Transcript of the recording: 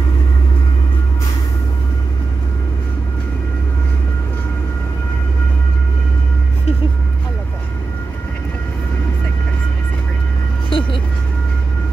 I love it. It's like Christmas every time.